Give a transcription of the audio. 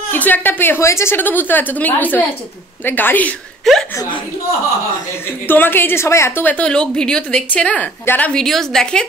কিছু একটা হয়েছে সেটা তো বুঝতে পারছো তুমি, কি বুঝতে পারছো? গাড়ি তোমাকে এই যে সবাই এত এত লোক ভিডিওতে দেখছে না, যারা ভিডিওস দেখে।